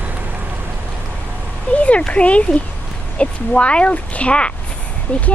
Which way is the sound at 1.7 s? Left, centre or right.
Left.